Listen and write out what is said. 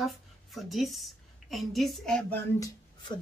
For this, and this hairband for.